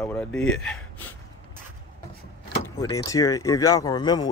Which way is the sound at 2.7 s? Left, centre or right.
Centre.